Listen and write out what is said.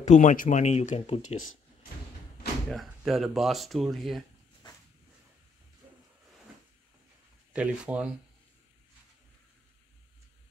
Too much money, you can put yes. Yeah, there the bar stool here, telephone.